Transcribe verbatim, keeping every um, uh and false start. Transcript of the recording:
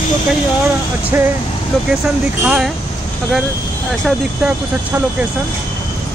तो कहीं और अच्छे लोकेशन दिखाएं, अगर ऐसा दिखता है कुछ अच्छा लोकेशन।